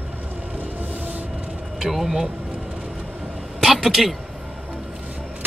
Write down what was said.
今日もパンプキン。